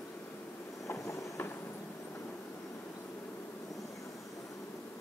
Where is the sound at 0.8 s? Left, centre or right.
Left.